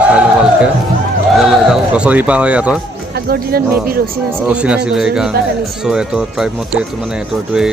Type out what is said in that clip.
চাই লওক ভালকে, এডাল গছৰ শিপা হয় ইহঁতৰ। আগৰ দিনত মেবি ৰছী নাছিলে। ৰছী নাছিলে সেইকাৰণে। চ' ইহঁতৰ ট্ৰাইব মতে এইটো মানে ইহঁতৰ এইটোৱেই।